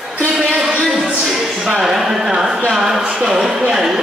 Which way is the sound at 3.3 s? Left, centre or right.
Centre.